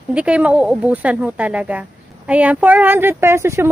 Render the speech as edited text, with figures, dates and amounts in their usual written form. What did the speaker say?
Hindi kayo mauubusan ho talaga. Ayan, 400 pesos yung